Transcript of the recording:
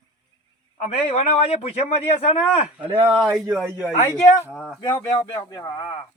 અમે ઈવાના વાજે પૂછે મરીએ છે ને. અલે, આઈ ગયો, આઈ ગયો. આઈ ગયા? હા. બેહો, બેહો, બેહો, બેહો. હા.